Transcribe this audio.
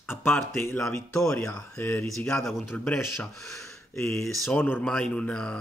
A parte la vittoria risicata contro il Brescia, sono ormai in una